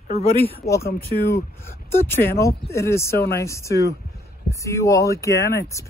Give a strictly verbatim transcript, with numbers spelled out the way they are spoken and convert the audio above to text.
Everybody, welcome to the channel. It is so nice to see you all again. It's